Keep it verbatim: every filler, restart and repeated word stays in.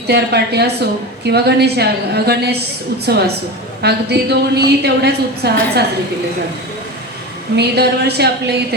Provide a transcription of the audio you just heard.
इफ्तार party असो किंवा गणेश गणेश उत्सव असो, अगदी दोन्ही तेवढ्याच उत्साहात साजरे केले जातात. मी दरवर्षी आपल्या इथे.